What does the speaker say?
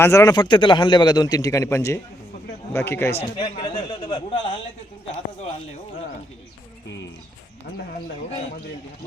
मांजरानं फक्त त्याला हाणले बघा दोन तीन ठिकाणी पंजे, बाकी काहीच नाही.